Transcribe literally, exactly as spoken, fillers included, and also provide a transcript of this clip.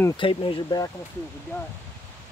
The tape measure back and we'll see what we got.